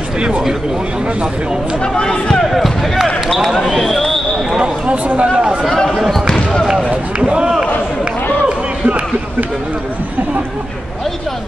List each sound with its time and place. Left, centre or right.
2.0 s speech: centre
3.6 s a sound: centre
4.6 s speech: right
6.2 s basketball bounce: centre
7.2 s speech: right
8.5 s a sound: right